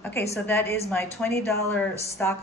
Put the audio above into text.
Okay, so that is my $20 stock.